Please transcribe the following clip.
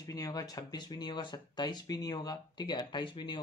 भी नहीं होगा, 26 भी नहीं होगा, 27 भी नहीं होगा, ठीक है, 28 भी नहीं होगा।